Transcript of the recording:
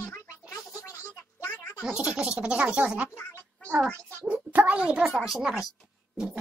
Ну, чуть-чуть клюшечкой подержал, и все уже, да? О, повалили просто вообще напрочь.